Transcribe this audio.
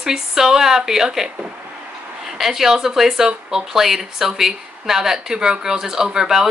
Me so happy. Okay. And she also plays played Sophie now that Two Broke Girls is over, but I